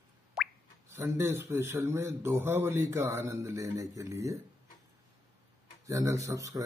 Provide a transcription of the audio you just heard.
Sunday special में दोहावली का आनंद लेने के लिए चैनल सब्सक्राइब।